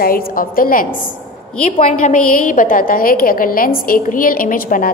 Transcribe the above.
Sides of the lens. ये point हमें यही बताता है कि अगर लेंस एक रियल इमेज बना।